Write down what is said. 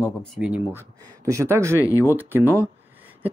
Многом себе не может. Точно так же и вот кино.